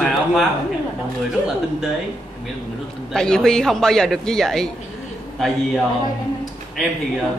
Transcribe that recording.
Áo khoác, mọi người rất là tinh tế, em nghĩ là mọi người rất là tinh tế. Tại vì Huy không bao giờ được như vậy. Tại vì em thì.